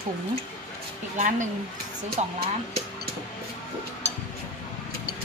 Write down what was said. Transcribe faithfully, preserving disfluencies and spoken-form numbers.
ถุง อีกร้านหนึ่งซื้อสองร้าน